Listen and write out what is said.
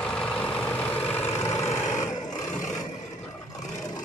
(no speech)